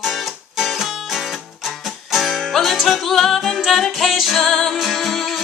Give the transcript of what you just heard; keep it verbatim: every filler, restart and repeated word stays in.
Well, it took love and dedication.